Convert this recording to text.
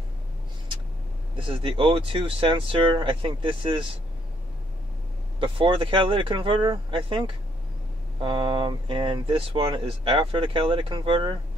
This is the O2 sensor. I think this is before the catalytic converter, I think. And this one is after the catalytic converter.